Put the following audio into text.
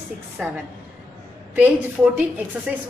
6 7. Page 14, exercise.